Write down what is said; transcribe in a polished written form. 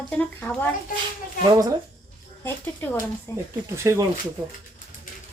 জন্য খাবার। গরম আছে না? একটু একটু গরম আছে। একটু একটু সেই গরম ছিল তো।